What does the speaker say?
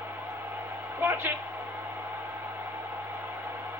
Watch it.